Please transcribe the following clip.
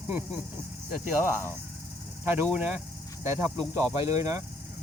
จะเชื่อเปล่า ถ้าดูนะ แต่ถ้าปรุงต่อไปเลยนะ